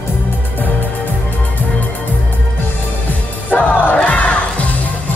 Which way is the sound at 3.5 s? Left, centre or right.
Left.